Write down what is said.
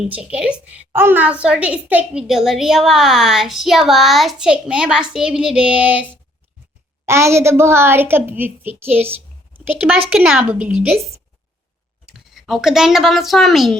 Çekeriz. Ondan sonra da istek videoları yavaş yavaş çekmeye başlayabiliriz. Bence de bu harika bir fikir. Peki başka ne yapabiliriz? O kadarını da bana sormayın.